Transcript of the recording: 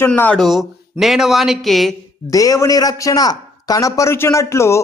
ఉన్నాడు. నేను వానికి దేవుని రక్షణ కనపరుచునట్లు.